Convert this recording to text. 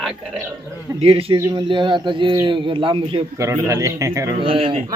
150 म्हणजे आता जे लांब करोड झाले.